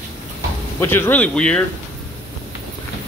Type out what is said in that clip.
Which is really weird.